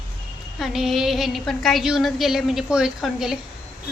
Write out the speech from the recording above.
आणि ह्यांनी पण काय जेवूनच गेले, म्हणजे पोहेच खाऊन गेले.